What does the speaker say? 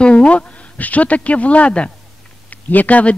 Того, що таке влада, яка веде.